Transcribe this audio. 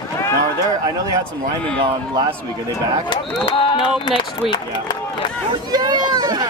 Now, I know they had some linemen gone last week. Are they back? Nope, next week. Yeah. Yeah.